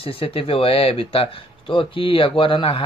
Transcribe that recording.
CCTV Web, tá? Estou aqui agora na